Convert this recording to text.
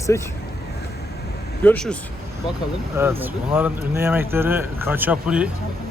Görüşürüz. Bakalım. Evet, bunların ünlü yemekleri kaçapuri.